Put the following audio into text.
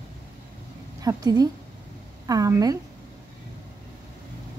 هبتدي اعمل.